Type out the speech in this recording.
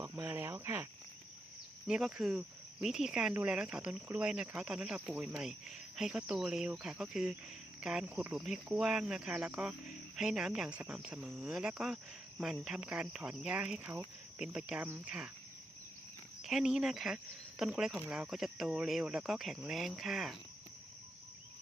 ออกมาแล้วค่ะ นี่ก็คือวิธีการดูแลรักษาต้นกล้วยนะคะ ตอนนั้นเราปลูกใหม่ๆให้เขาโตเร็วค่ะ ก็คือการขุดหลุมให้กว้างนะคะ แล้วก็ให้น้ำอย่างสม่ำเสมอ แล้วก็หมั่นทำการถอนหญ้าให้เขาเป็นประจำค่ะ แค่นี้นะคะ ต้นกล้วยของเราก็จะโตเร็วแล้วก็แข็งแรงค่ะ